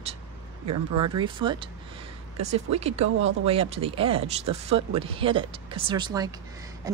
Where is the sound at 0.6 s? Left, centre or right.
Right.